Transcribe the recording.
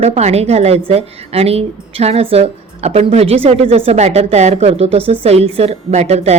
पाणी घालायचं आहे आणि छान असं आपण भजीसाठी जसं बॅटर तयार करतो तसं सैलसर बॅटर तयार.